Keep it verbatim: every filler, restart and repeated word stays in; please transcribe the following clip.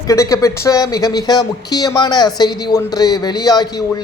கிடைக்கப்பெற்ற மிக மிக முக்கியமான செய்தி ஒன்று வெளியாகி.